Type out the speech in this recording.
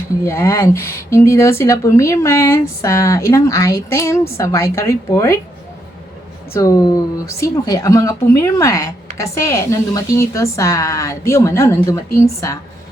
Yan. Hindi daw sila pumirma sa ilang item sa VICA report. So, sino kaya ang mga pumirma? Kasi nung dumating ito sa, di umano, nung dumating sa